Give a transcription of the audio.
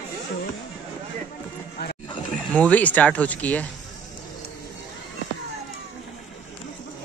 Movie start हो चुकी है।